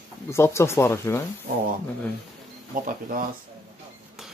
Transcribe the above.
Запчасть lari shu, Ova. Motopilas.